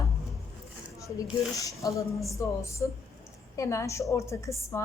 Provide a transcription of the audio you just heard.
Şöyle görüş alanınızda olsun. Hemen şu orta kısma.